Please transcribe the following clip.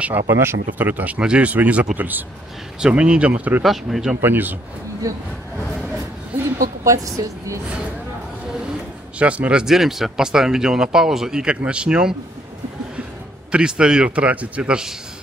А по-нашему это второй этаж. Надеюсь, вы не запутались. Все, мы не идем на второй этаж, мы идем по низу. Идем. Будем покупать все здесь. Сейчас мы разделимся, поставим видео на паузу и как начнем 300 лир тратить. Это ж.